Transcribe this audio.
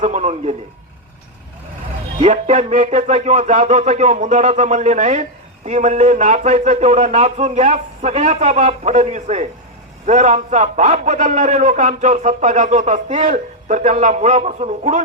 म्हणून गेले. एकट्या मेटेचा किंवा जाधवचा किंवा मुंदडाचा म्हणले नाही, ती म्हणले नाचायचं तेवढं नाचून घ्या, सगळ्याचा बाप फडणवीस आहे. जर आमचा बाप बदलणारे लोक आमच्यावर सत्ता गाजवत असतील तर त्यांना मुळापासून उकडून.